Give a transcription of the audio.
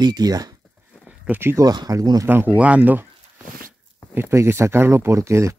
Líquida. Los chicos, algunos están jugando. Esto hay que sacarlo porque después.